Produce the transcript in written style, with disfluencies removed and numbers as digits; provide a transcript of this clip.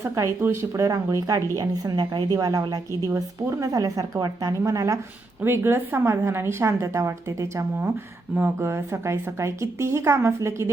सकाळी तुळशीपुढं रांगोळी काढली आणि संध्याकाळी दिवा लावला की दिवस पूर्ण झाल्यासारखं वाटतं आणि मनाला वेगळंच समाधान आणि शांतता वाटते. त्याच्यामुळं मग सकाळी सकाळी कितीही काम असलं की.